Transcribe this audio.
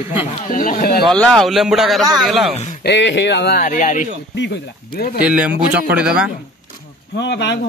ଗଲା ଆଉ ଲେମ୍ବୁଟା ଗାର ପଡିଗଲା। ଆଉ ଟିକେ ଲେମ୍ବୁ ଚକଡ଼ି ଦେବା।